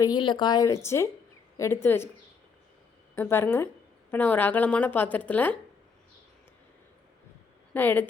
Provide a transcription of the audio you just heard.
வெயிலில் காய வச்சு எடுத்து வச்சு பாருங்கள். இப்போ நான் ஒரு அகலமான பாத்திரத்தில் நான் எடுத்து.